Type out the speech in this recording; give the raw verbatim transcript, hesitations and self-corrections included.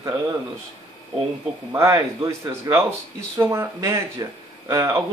Anos, ou um pouco mais, dois, três graus, isso é uma média. Uh, alguns